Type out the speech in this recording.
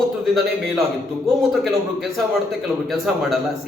ಗೋಮೂತ್ರದಿಂದಲೇ ಮೇಲಾಗಿತ್ತು. ಗೋಮೂತ್ರ ಕೆಲವೊಬ್ರು ಕೆಲಸ ಮಾಡುತ್ತೆ, ಕೆಲವೊಬ್ರು ಕೆಲಸ ಮಾಡಲ್ಲ.